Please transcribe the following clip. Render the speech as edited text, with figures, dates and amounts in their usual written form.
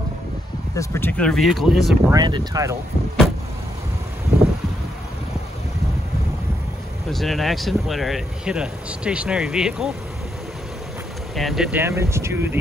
This particular vehicle is a branded title. It was in an accident where it hit a stationary vehicle and did damage to the